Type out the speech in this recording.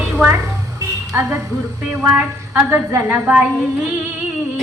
वाट अगं झुरपे वाट अगं जनाबाई.